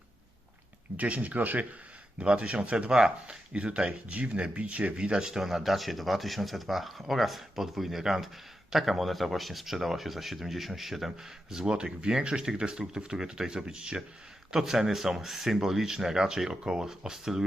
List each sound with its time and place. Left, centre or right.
0.9 s speech: right
2.2 s speech: right
5.3 s speech: centre
11.5 s speech: centre
14.5 s speech: centre